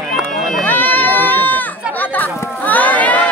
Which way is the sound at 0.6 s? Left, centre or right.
Left.